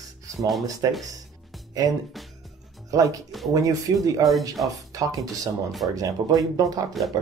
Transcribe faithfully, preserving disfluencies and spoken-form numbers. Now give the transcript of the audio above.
Small mistakes. And like when you feel the urge of talking to someone, for example, but you don't talk to that person.